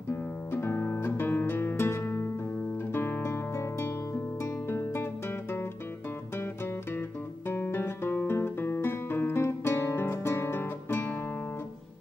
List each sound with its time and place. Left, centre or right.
0.1 s music: left
6.3 s guitar: left